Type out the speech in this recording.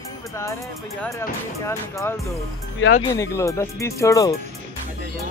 बता रहे हैं भाई यार अब ये ख्याल निकाल दो, कोई आगे निकलो, 10-20 छोड़ो।